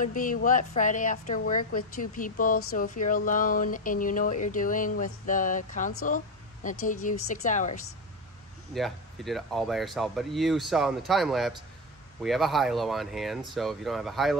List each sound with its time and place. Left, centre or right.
0.0 s speech: left
6.0 s a sound: left
6.9 s speech: left
8.7 s speech: centre